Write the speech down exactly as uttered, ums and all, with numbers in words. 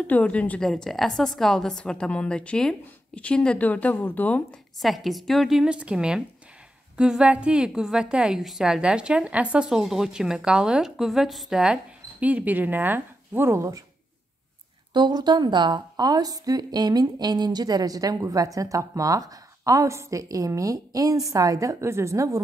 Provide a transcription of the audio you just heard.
Dördüncü dərəcə. Əsas qaldı sıfır tam onda iki. ikini də dördə vurdum, səkkiz. Gördüyümüz kimi qüvvəti qüvvətə yüksəldərkən əsas olduğu kimi qalır, qüvvət üstlər bir-birinə vurulur. Doğrudan da A üstü M-in n-inci dərəcədən qüvvətini tapmaq, A üstü M-i n sayda öz-özünə vurmaq.